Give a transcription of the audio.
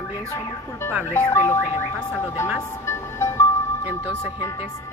También somos culpables de lo que les pasa a los demás. Entonces, gentes,